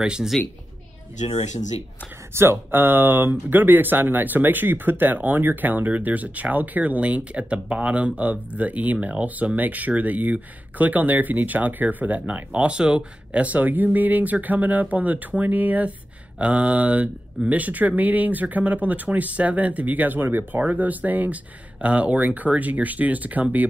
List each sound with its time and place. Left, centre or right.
0.0 s a woman's voice: centre
2.3 s speech: right